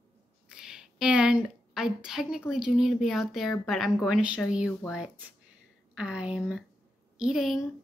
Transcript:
And I technically do need to be out there, but I'm going to show you what I'm eating.